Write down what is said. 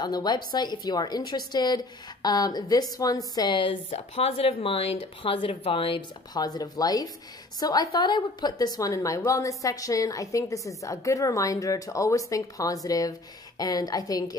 On the website if you are interested. This one says positive mind, positive vibes, positive life. So I thought I would put this one in my wellness section. I think this is a good reminder to always think positive, and I think